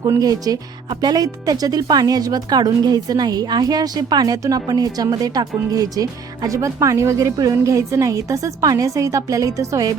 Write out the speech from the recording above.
घ्यायचे. आपल्याला इथं त्याच्यातील पाणी अजिबात काढून घ्यायचं नाही आहे. असे पाण्यातून आपण ह्याच्यामध्ये टाकून घ्यायचे, अजिबात पाणी वगैरे पिळून घ्यायचं नाही. तसंच पाण्यासहित आपल्याला इथं सोयाबीन.